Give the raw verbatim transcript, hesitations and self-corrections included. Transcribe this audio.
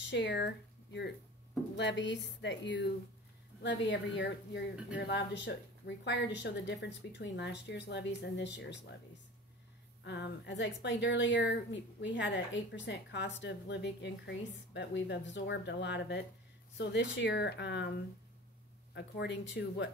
Share your levies that you levy every year. You're, you're allowed to show, required to show the difference between last year's levies and this year's levies. Um, as I explained earlier, we, we had an eight percent cost of living increase, but we've absorbed a lot of it. So this year, um, according to what